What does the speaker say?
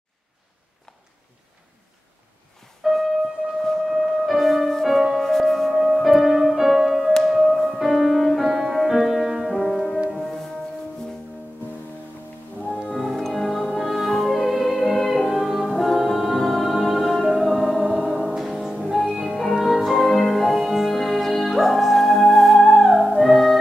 (no speech)